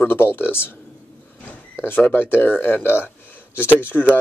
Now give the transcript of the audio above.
Where the bolt is. And it's right back there, and just take a screwdriver.